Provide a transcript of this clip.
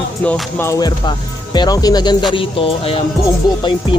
no, mawer pa. Pero ang kinaganda rito, ayan, buong buo pa yung